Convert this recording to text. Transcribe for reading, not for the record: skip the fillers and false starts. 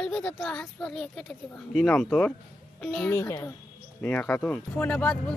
বলবি তো তোর হাসপাতালে কেটে দিব। কি নাম তোর? নেহা। নেহা খাতুন। ফোনে বাত।